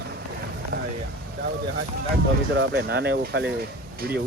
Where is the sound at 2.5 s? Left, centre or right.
Right.